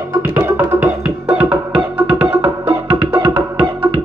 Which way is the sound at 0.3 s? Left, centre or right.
Right.